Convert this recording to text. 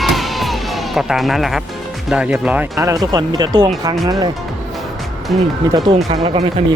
ก็ตามนั้นแหละครับ ได้เรียบร้อยแล้วทุกคนมีแต่ตู้พังนั้นเลย มีแต่ตู้พังแล้วก็ไม่ค่อยมี